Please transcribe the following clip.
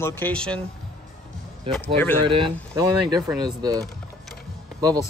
Location. Yep, plugs right in. The only thing different is the level.